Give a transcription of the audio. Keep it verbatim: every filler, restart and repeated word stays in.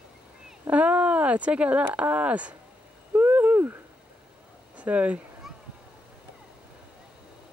Ah, check out that ass. Woohoo! Sorry.